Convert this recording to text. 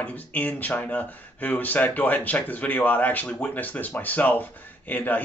He was in China, who said, go ahead and check this video out. I actually witnessed this myself. And he